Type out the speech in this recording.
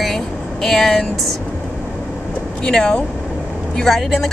And you know, you write it in the